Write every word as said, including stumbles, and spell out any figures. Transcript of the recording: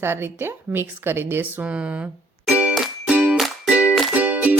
સારી રીતે મિક્સ કરી દેશું.